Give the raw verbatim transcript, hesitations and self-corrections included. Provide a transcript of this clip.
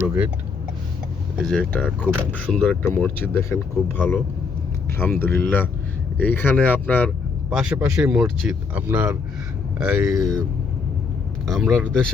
Gate. এই যে এটা খুব সুন্দর একটা মসজিদ দেখেন, খুব ভালো, আলহামদুলিল্লাহ। এইখানে আপনার পাশে পাশেই মসজিদ। আপনার এই আমরা দেশে।